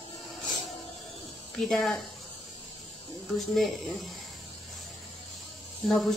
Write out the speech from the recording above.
पीडा बुझ्ने नबुझ्ने।